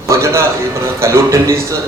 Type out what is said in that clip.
ചേട്ടാ, ഈ പറഞ്ഞ കലൂർ ടെന്നീസ്.